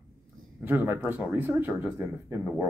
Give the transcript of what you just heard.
In terms of my personal research or just in the world?